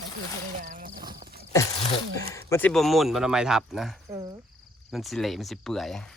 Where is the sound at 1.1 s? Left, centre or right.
Right.